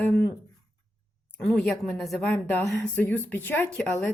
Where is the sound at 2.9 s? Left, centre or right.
Left.